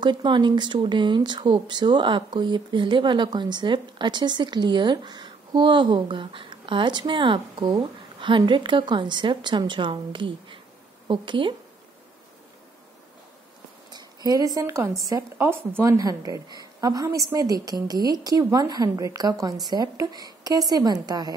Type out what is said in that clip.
Good morning students, hope so आपको ये पहले वाला कॉन्सेप्ट अच्छे से क्लियर हुआ होगा। आज मैं आपको 100 का concept समझाऊंगी। Okay, here is an concept of 100। अब हम इसमें देखेंगे कि 100 का कॉन्सेप्ट कैसे बनता है।